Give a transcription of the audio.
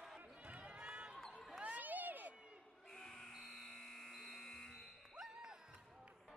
She ate it!